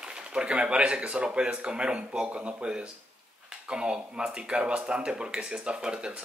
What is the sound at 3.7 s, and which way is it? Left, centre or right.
Speech, right.